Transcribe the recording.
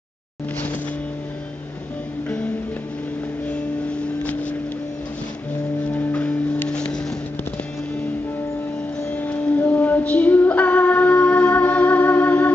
Lord, you are.